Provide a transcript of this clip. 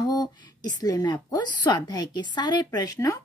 हो, इसलिए मैं आपको स्वाध्याय के सारे प्रश्न।